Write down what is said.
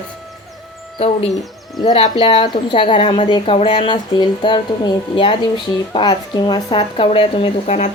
कवडी. जर आपल्या तुमच्या घरामध्ये कवड्या नसतील तर तुम्ही या दिवशी 5 किंवा 7 कवड्या तुम्ही दुकानात.